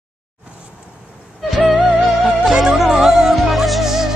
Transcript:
I don't know much.